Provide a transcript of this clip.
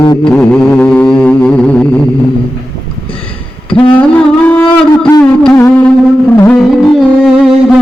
খেলার পুতুল ভেঙে।